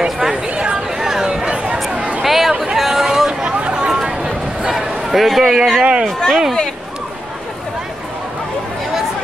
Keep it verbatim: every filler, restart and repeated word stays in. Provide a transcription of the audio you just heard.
Hey, Uncle Joe. How you doing, young guy?